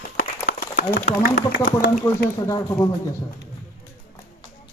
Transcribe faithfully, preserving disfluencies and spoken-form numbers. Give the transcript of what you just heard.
আৰু প্ৰমাণ পত্ৰ প্ৰদান কৰিছে শ্ৰদ্ধাৰ শোভন শইকীয়া ছাৰ।